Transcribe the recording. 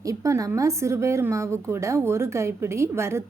இப்போ நம்ம சிறுபயிறு மாவு கூட ஒரு கைப்பிடி வறுத்த